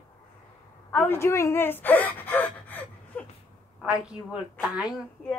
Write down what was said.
I was doing this. Like you were dying? Yeah.